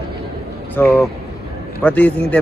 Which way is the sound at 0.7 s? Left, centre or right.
Centre.